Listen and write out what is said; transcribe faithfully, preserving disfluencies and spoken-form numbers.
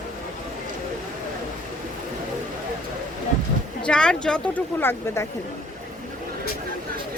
যার যতটুকু লাগবে দেখেন।